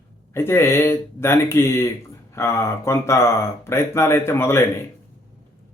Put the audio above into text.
అయితే దానికి కొంత ప్రయత్నాలు అయితే మొదలైనవి.